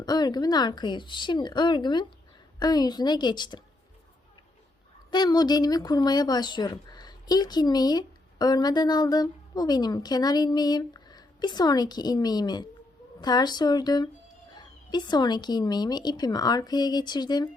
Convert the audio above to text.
Örgümün arka yüzü. Şimdi örgümün ön yüzüne geçtim. Ve modelimi kurmaya başlıyorum. İlk ilmeği örmeden aldım. Bu benim kenar ilmeğim. Bir sonraki ilmeğimi ters ördüm. Bir sonraki ilmeğimi ipimi arkaya geçirdim.